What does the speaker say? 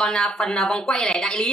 Còn phần vòng quay này đại lý.